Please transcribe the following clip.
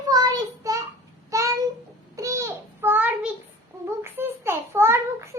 4 ఇస్తే 10 3 4 books ఇస్తే 4 books.